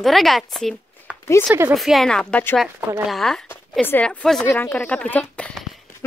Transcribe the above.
Ragazzi, visto che Sofia è nabba, cioè quella là, e se forse non ha ancora capito.